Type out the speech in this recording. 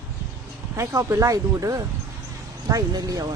ให้เข้าไปไล่ดูเด้อ ไล่ในเลียว